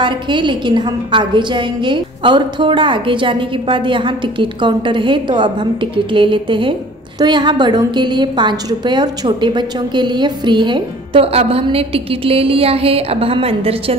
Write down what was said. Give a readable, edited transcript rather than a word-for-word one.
Park है, लेकिन हम आगे जाएंगे और थोड़ा आगे जाने के बाद यहाँ टिकट काउंटर है, तो अब हम टिकट ले लेते हैं। तो यहाँ बड़ों के लिए 5 रुपये और छोटे बच्चों के लिए फ्री है। तो अब हमने टिकट ले लिया है, अब हम अंदर चल।